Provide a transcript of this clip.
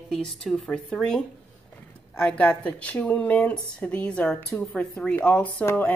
These 2 for $3. I got the Chewy Mints. These are 2 for $3 also.